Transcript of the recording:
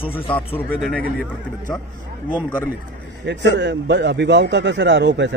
से 700 रुपये देने के लिए प्रति बच्चा, वो हम कर लेते हैं। एक सर अभिभावकों का सर आरोप है सर।